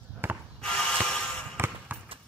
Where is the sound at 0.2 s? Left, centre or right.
Right.